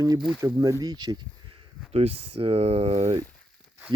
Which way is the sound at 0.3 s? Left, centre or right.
Right.